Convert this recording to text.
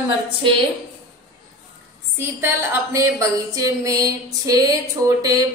number 6, शीतल अपने बगीचे में 6 छोटे